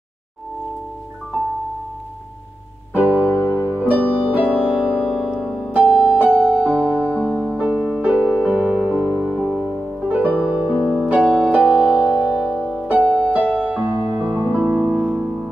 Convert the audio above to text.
(no speech)